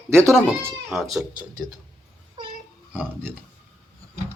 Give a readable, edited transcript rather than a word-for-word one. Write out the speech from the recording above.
देतो ना मग. हां, चल चल, देतो. हां, देतो.